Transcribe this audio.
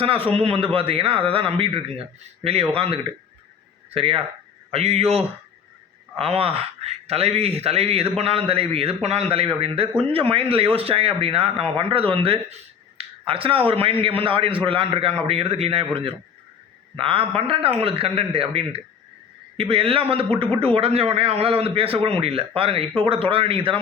அர்ச்சனா சொம்பும் வந்து பார்த்தீங்கன்னா அதை தான் நம்பிட்டு இருக்குங்க வெளியே உட்காந்துக்கிட்டு. சரியா? ஐயோ ஆமாம் தலைவி தலைவி எது பண்ணாலும் தலைவி, எது பண்ணாலும் தலைவி அப்படின்ட்டு கொஞ்சம் மைண்டில் யோசிச்சாங்க அப்படின்னா நம்ம பண்ணுறது வந்து அர்ச்சனா ஒரு மைண்ட் கேம் வந்து ஆடியன்ஸ் கூட விளாண்டுருக்காங்க அப்படிங்கிறது க்ளீனாக புரிஞ்சிடும். நான் பண்ணுறேன்டா அவங்களுக்கு கண்டென்ட் அப்படின்ட்டு. இப்போ எல்லாம் வந்து புட்டு புட்டு உடஞ்ச உடனே அவங்களால வந்து பேசக்கூட முடியல. பாருங்கள், இப்போ கூட தொடர் நீங்கள்.